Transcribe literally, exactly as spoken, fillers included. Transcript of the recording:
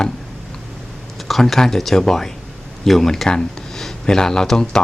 ค่อนข้างจะเจอบ่อยอยู่เหมือนกัน เวลาเราต้องต่อ